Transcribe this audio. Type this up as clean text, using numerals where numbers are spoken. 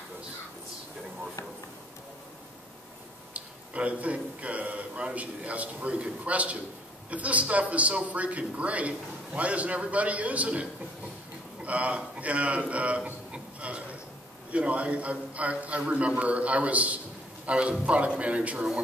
Because it's getting more available. But I think Ranajit asked a very good question. If this stuff is so freaking great, why isn't everybody using it? You know, I remember I was a product manager in one